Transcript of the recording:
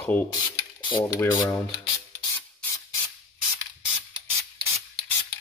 Coat all the way around.